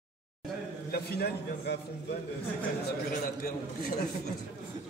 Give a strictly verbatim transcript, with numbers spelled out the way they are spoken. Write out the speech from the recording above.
La finale, il viendra à fond de balle. On n'a plus rien à perdre, on n'a plus rien à foutre.